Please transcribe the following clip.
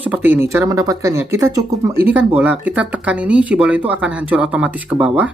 Seperti ini cara mendapatkannya. Kita cukup, ini kan bola, kita tekan ini, si bola itu akan hancur otomatis ke bawah.